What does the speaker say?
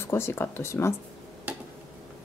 少しカットします。